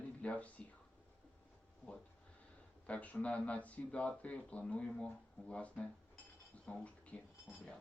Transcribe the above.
Для всіх. От. Так що на ці дати плануємо, власне, знову ж таки обряд.